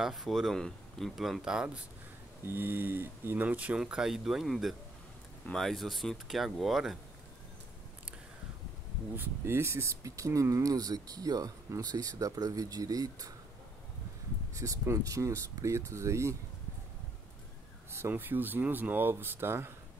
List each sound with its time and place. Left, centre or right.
0.0 s speech: centre
2.4 s speech: right
3.8 s speech: centre
9.1 s speech: right
14.5 s speech: right
17.9 s speech: right